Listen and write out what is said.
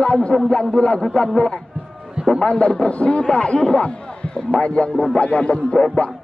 Langsung yang dilakukan oleh pemain dari Persiba Ivan, pemain yang rupanya mencoba.